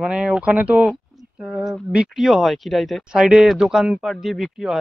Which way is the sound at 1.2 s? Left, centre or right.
Centre.